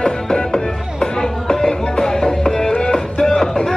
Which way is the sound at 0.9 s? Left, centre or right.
Centre.